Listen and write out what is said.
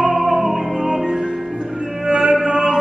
Время.